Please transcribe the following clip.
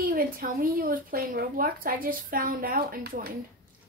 Even tell me he was playing Roblox. I just found out and joined.